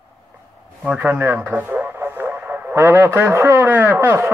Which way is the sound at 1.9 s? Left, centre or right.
Right.